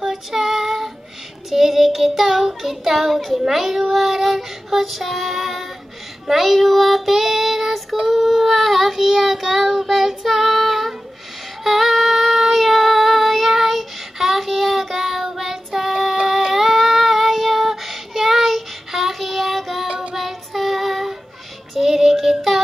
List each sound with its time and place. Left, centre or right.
0.1 s child singing: centre
19.9 s child singing: right
20.2 s child singing: centre